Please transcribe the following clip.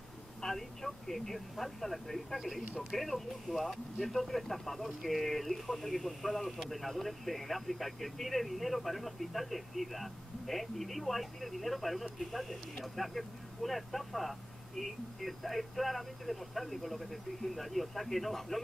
Ha dicho que es falsa la entrevista que le hizo. Credo Mutwa es otro estafador, que el hijo es el que controla los ordenadores en África, el que pide dinero para un hospital de SIDA, ¿eh? Y vivo ahí pide dinero para un hospital de SIDA. O sea, que es una estafa y es claramente demostrable con lo que te estoy diciendo allí. O sea que no.